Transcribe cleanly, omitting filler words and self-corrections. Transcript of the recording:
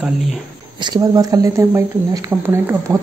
निकाल लिए। इसके बाद बात कर लेते हैं भाई जो नेक्स्ट कंपोनेंट और बहुत।